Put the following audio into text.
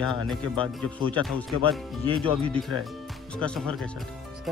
यहाँ आने के बाद जब सोचा था, उसके बाद ये जो अभी दिख रहा है उसका सफ़र कैसा था?